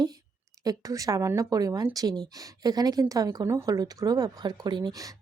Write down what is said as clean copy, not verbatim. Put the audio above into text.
একটু সামান্য পরিমাণ চিনি। এখানে কিন্তু আমি কোনো হলুদ গুঁড়ো ব্যবহার করিনি।